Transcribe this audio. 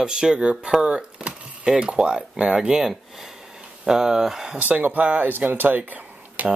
Of sugar per egg white. Now again, a single pie is going to take